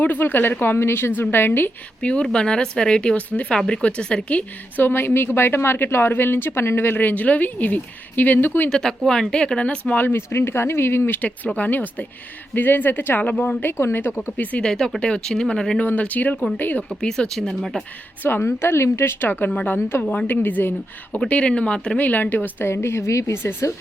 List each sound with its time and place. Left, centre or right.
0.0 s a woman's voice: left
2.0 s speech: centre
4.8 s a woman's voice: left
8.7 s speech: centre
10.1 s a woman's voice: left
14.2 s a woman's voice: centre
14.7 s speech: centre
15.8 s a woman's voice: left
17.0 s speech: centre
18.2 s a woman's voice: left
21.2 s a woman's voice: centre
22.7 s a woman's voice: left